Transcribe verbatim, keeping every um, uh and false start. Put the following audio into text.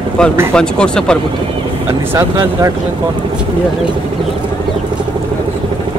प्रभु पंचकोट से प्रभु तक। और निषाद राज घाट में कौन? ये है।